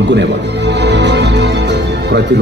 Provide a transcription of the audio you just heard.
అనుకునేవాడు. ప్రతి.